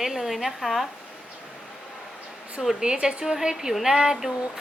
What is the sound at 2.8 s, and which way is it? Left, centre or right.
Speech, centre.